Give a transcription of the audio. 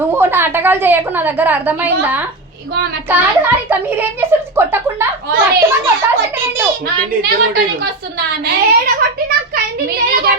నువ్వు నాటకాలు చేయకు నా దగ్గర, అర్థమైందా? ఇగో ఆమె కాదు హారిక, మీరేం చేస్తారు కొట్టకుండా? కొట్టమని కొట్టాల్సిందే నిన్ను. నన్నే కొట్టడానికి వస్తుందా ఆమె? ఏడ కొట్టినా అక్క? మీ నీకేం?